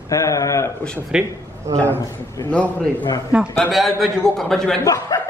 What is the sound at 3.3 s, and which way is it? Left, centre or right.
Speech, centre.